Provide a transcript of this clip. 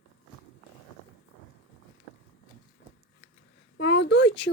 Молодой.